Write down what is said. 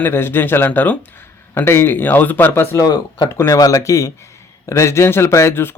Residential అంటారు. అంటే ఈ హౌస్ పర్పస్లో కట్టుకునే వాళ్ళకి రెసిడెన్షియల్ ప్రైస్.